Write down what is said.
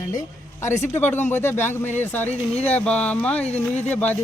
అండి. ఆ రిసిప్ట్ పట్టుకొని పోతే bank manager sir, ఇది నీదే అమ్మ, ఇది నీదే బాధ్యత.